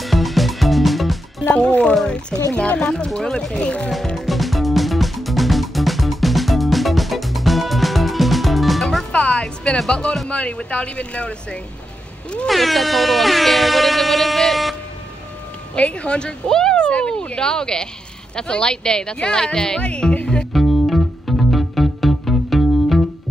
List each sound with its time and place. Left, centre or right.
0.0 s music: centre
1.5 s speech: centre
3.1 s speech: centre
3.5 s speech: left
4.3 s music: centre
9.1 s speech: centre
12.4 s air horn: centre
15.7 s speech: left
20.5 s music: centre